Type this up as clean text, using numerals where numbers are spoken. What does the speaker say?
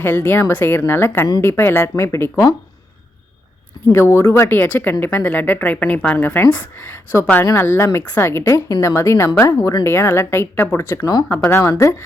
ஹெல்த்தியாக நம்ம செய்கிறதுனால கண்டிப்பாக எல்லாருக்குமே பிடிக்கும். நீங்கள் ஒரு வாட்டியாச்சும் கண்டிப்பாக இந்த லட்டை ட்ரை பண்ணி பாருங்கள் ஃப்ரெண்ட்ஸ். ஸோ பாருங்கள், நல்லா மிக்ஸ் ஆகிட்டு இந்த மாதிரி நம்ம உருண்டையாக நல்லா டைட்டாக பிடிச்சிக்கணும். அப்போ தான் வந்து